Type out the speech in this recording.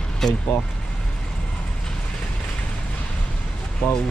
ប៉េងប៉ោះពៅ។